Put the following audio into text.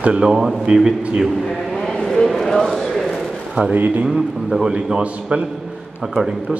The Lord be with you. And with your spirit. A reading from the Holy Gospel according to